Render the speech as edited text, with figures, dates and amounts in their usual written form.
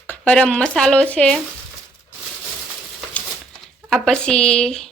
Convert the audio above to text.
ગરમ મસાલો છે. આ પછી.